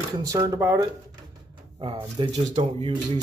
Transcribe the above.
Concerned about it. They just don't use these.